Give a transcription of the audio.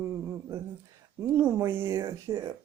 Ну, мої.